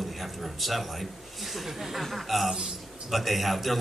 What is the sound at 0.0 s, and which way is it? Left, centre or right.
A man's voice, centre.